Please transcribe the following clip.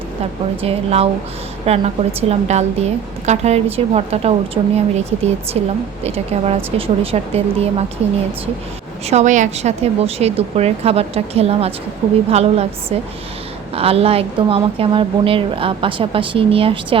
তারপরে যে লাউ রান্না করেছিলাম ডাল দিয়ে, কাঁঠালের বিচির ভর্তাটা ওর জন্যই আমি রেখে দিয়েছিলাম। এটাকে আবার আজকে সরিষার তেল দিয়ে মাখিয়ে নিয়েছি। সবাই একসাথে বসে দুপুরের খাবারটা খেলাম। আজকে খুবই ভালো লাগছে। আল্লাহ একদম আমাকে আমার বোনের পাশাপাশি নিয়ে আসছে।